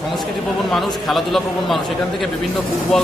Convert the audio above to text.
সংস্কৃতি প্রবণ মানুষ, খেলাধুলা প্রবণ মানুষ, এখান থেকে বিভিন্ন ফুটবল।